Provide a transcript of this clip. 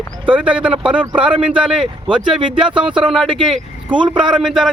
త్వరితగతిన పనులు ప్రారంభించాలి. వచ్చే విద్యా సంవత్సరం నాటికి స్కూల్ ప్రారంభించాలని.